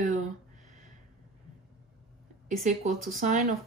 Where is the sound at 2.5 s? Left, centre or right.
Right.